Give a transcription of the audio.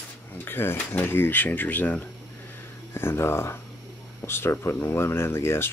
Okay, that heat exchanger's in, and we'll start putting the lemon in the gas.